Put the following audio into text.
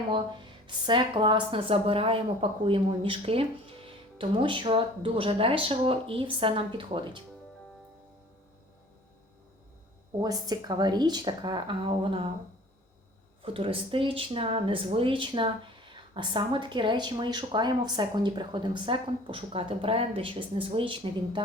Все класно забираємо, пакуємо в мішки, тому що дуже дешево і все нам підходить. Ось цікава річ, така вона футуристична, незвична. А саме такі речі ми і шукаємо в секонді. Приходимо в секонд, пошукати бренди, щось незвичне, вінтажне.